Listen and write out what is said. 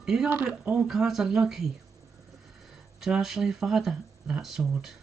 You gotta be all kinds of lucky to actually find that sword.